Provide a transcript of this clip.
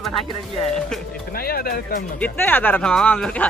बना के रख लिया है। इतना याद आ रहा था हम लोग। इतना याद आ रहा था मामा हम लोग का।